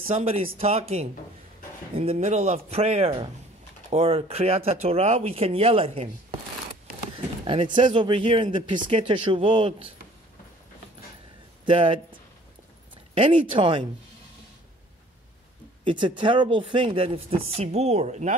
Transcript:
Somebody is talking in the middle of prayer or Kriyat HaTorah, we can yell at him. And it says over here in the Piskei Teshuvot that anytime, it's a terrible thing that if the Sibur, not